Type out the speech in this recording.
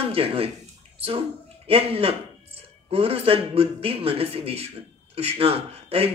સમજણ હોય. શું? યલ્લ કુરુ સદબુદ્ધિ મનસી વિશ્વ તૃષ્ણા, તારી.